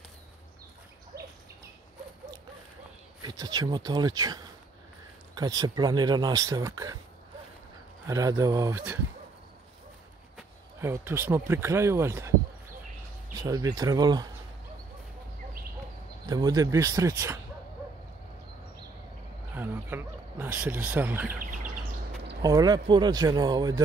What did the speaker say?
Pitaćemo Tolića kad se planira nastavak radova ovde. Evo, tu smo pri kraju, valjda. Sad bi trebalo da bude Bistrica. Eno ga, naselje Sarlak. Ovo je lepo urađeno, ovaj deo.